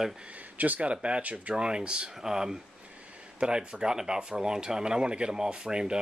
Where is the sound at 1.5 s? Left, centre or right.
Right.